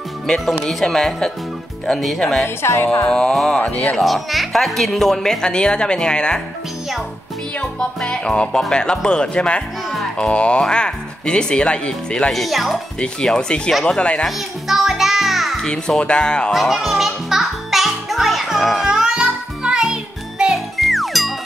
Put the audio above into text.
เม็ดตรงนี้ใช่ไหมถ้าอันนี้ใช่ไหม อันนี้ใช่ค่ะ อ๋ออันนี้เหรอ ถ้ากินโดนเม็ดอันนี้แล้วจะเป็นยังไงนะ เปรี้ยว เปรี้ยวปอแปะ อ๋อปอแปะระเบิดใช่ไหม ใช่ อ๋ออ่ะทีนี้สีอะไรอีกสีอะไรอีก เขียว สีเขียวสีเขียวรสอะไรนะ ครีมโซดา ครีมโซดาอ๋อ มันจะมีเม็ดเปาะแปะด้วยอ่ะ อ่า แล้วไฟเบ็ด